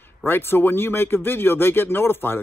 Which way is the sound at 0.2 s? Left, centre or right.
Left.